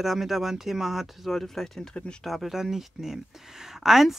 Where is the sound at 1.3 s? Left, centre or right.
Centre.